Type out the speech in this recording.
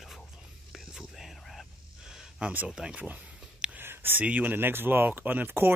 Beautiful, beautiful van wrap. I'm so thankful. See you in the next vlog. And of course,